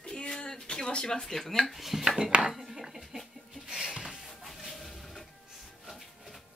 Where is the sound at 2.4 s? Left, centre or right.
Centre.